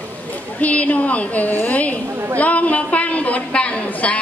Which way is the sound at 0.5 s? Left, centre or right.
Left.